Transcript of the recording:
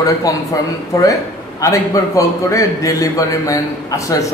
করে কনফার্ম করে আরেকবার কল করে ডেলিভারি ম্যান আসার।